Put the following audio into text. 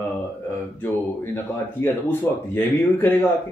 जो इनकाद किया था उस वक्त ये भी वही करेगा आके।